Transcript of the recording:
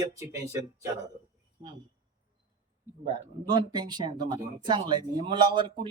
ची पेन्शन 4000 रुपये. बर, दोन पेन्शन तुम्हाला. दोन. चांगलं आहे, म्हणजे मुलावर कुठली.